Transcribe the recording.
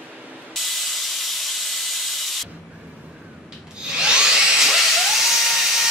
(no speech)